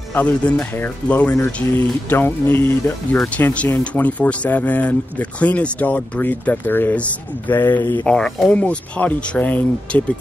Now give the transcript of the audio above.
Other than the hair, low energy, don't need your attention 24/7. The cleanest dog breed that there is. They are almost potty trained typically.